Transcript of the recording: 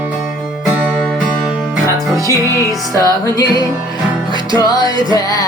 На твоїй стороні, хто йде.